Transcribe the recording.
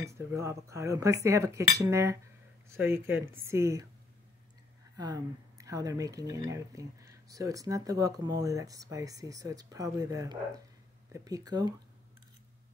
It's the real avocado. And plus they have a kitchen there, so you can see how they're making it and everything. So it's not the guacamole that's spicy, so it's probably the pico.